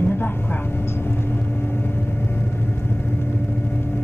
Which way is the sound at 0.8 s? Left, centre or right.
Left.